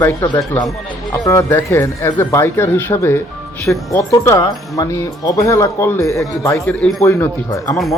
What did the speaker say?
বাইকটা দেখলাম, আপনারা দেখেন as a biker হিসাবে সে কতটা মানে অবহেলা করলে বাইকের এই পরিণতি হয়। আমার মনে।